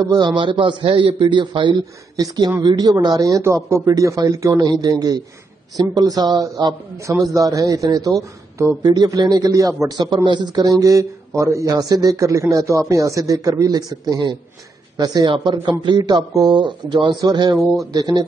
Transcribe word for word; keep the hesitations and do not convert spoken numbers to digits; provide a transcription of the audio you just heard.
हमारे पास है ये P D F file, इसकी हम वीडियो बना रहे हैं तो आपको P D F file क्यों नहीं देंगे। सिंपल सा, आप समझदार हैं इतने तो। तो P D F लेने के लिए आप व्हाट्सएप पर मैसेज करेंगे और यहाँ से देखकर लिखना है तो आप यहाँ से देखकर भी लिख सकते हैं। वैसे यहाँ पर कंप्लीट आपको जो आंसर है वो देखने।